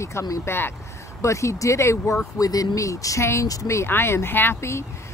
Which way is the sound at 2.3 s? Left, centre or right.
Left.